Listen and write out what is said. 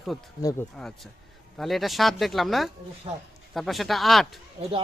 নিখুঁত। নিখুঁত। আচ্ছা, তাহলে এটা 7 দেখলাম না? এটা 7। তারপর সেটা 8। এটা।